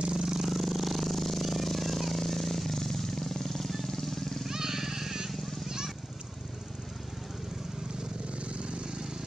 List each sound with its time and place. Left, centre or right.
0.1 s vehicle: right
0.5 s a sound: centre
3.8 s vehicle: centre
4.5 s vehicle: centre
8.4 s vehicle: right